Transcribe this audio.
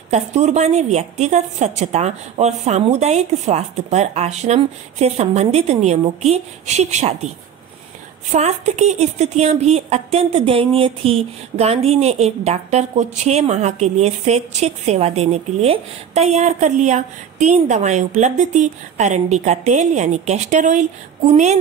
कस्तूरबा ने व्यक्तिगत स्वच्छता और सामुदायिक स्वास्थ्य पर आश्रम से संबंधित नियमों की शिक्षा दी। स्वास्थ्य की स्थितियां भी अत्यंत दयनीय थी। गांधी ने एक डॉक्टर को 6 माह के लिए स्वैच्छिक सेवा देने के लिए तैयार कर लिया। 3 दवाएं उपलब्ध थी: अरंडी का तेल यानी कैस्टर ऑयल, कुनैन।